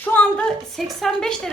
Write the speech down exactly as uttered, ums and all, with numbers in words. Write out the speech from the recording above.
Şu anda seksen beş derece.